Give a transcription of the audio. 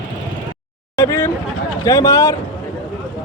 Jai Bhim, Jai Mahar.